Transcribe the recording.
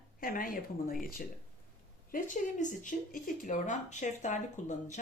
Hemen yapımına geçelim. Reçelimiz için 2 kilogram şeftali kullanacağım.